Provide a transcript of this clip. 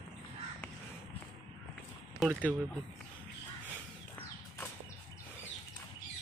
उड़ते हुए।